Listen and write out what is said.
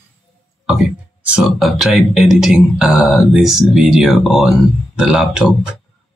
Okay, so I've tried editing this video on the laptop.